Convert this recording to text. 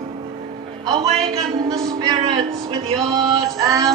Awaken the spirits with your